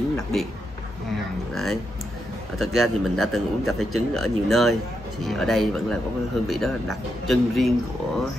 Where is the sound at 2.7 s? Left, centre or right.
Centre.